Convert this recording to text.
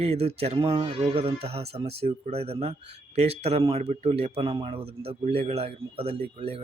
ಇದು ಚರ್ಮ ರೋಗದಂತಹ ಸಮಸ್ಯೆಯು ಕೂಡ ಇದನ್ನು ಪೇಸ್ಟ್ ಥರ ಮಾಡಿಬಿಟ್ಟು ಲೇಪನ ಮಾಡುವುದರಿಂದ ಗುಳ್ಳೆಗಳಾಗಿ ಮುಖದಲ್ಲಿ ಗುಳ್ಳೆಗಳು.